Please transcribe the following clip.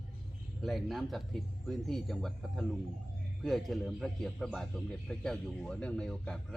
แหล่งน้ำศักดิ์สิทธิ์พื้นที่จังหวัดพัทลุง เพื่อเฉลิมพระเกียรติพระบาทสมเด็จพระเจ้าอยู่หัวเนื่องในโอกาสพระ